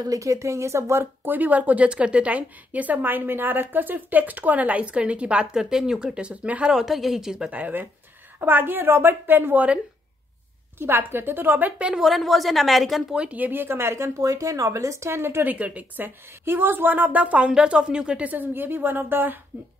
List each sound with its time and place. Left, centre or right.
0.0 s speech: right
6.7 s speech: centre
7.5 s speech: right
10.8 s speech: right
11.8 s a woman's voice: centre
13.1 s speech: right
15.4 s speech: right
16.4 s speech: right